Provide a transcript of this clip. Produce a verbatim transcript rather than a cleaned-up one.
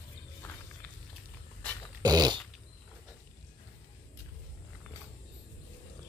(no speech)